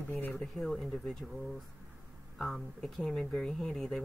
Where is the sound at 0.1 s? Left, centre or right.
Left.